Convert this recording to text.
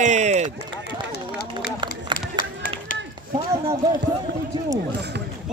Foul number 22.